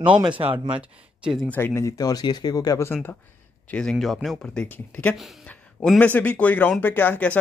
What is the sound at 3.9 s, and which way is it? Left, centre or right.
Speech, centre.